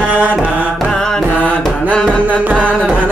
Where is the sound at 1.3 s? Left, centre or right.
Left.